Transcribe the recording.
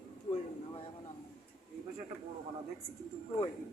ওই না ভাই, এখন আর নাই। এই পাশে একটা বড় পালা দেখছি কিন্তু। ওই।